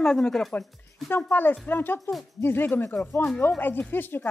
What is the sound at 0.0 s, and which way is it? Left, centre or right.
Speech, centre.